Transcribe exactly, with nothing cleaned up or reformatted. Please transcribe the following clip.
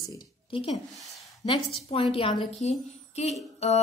ठीक है। Next point याद रखिए कि।